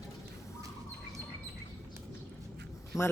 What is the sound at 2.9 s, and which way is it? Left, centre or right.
Speech, left.